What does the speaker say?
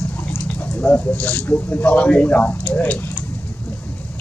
លើលោកឃើញតឡាមួយអត់?